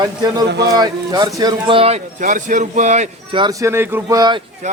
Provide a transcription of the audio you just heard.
95 रुपये, 400 रुपये, 400 रुपये, 401 रुपये.